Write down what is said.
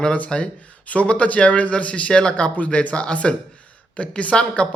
आहे. सोबतच यावेळेस जर CCIला कापूस द्यायचा असेल तर किसान.